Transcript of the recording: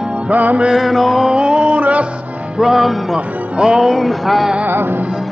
Coming on us from on high.